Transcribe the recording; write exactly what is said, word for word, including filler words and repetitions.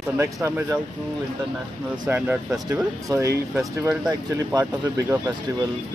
ତ ନେକ୍ସଟ ଆମେ ଯାଉଛୁ International Sand Art Festival. So ଏଇ ଫେଷ୍ଟିଭାଲଟା actually part of a bigger festival.